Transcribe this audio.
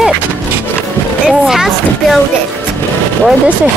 Let's house to build it. What is it?